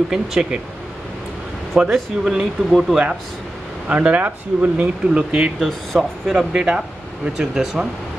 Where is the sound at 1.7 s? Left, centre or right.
Centre.